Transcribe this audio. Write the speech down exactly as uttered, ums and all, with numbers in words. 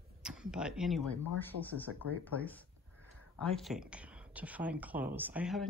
But anyway, Marshall's is a great place, I think, to find clothes. I haven't